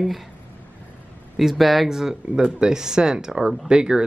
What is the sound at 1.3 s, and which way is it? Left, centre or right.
Speech, centre.